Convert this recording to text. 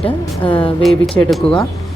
വേവിച്ചെടുക്കുക.